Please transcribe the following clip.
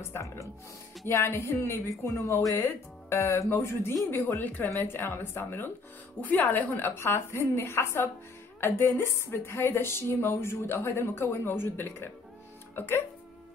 بستعملهم. يعني هن بيكونوا مواد موجودين بهول الكريمات اللي أنا عم بستعملهم، وفي عليهم أبحاث هن حسب قد إيه نسبة هيدا الشيء موجود أو هيدا المكون موجود بالكريم. Okay؟